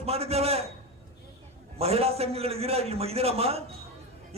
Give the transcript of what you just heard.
ಮಾಡಿದ್ದೇವೆ. ಮಹಿಳಾ ಸಂಘಗಳಿದ್ದೀರಾ ಇಲ್ಲಿ? ಇದೀರಮ್ಮ?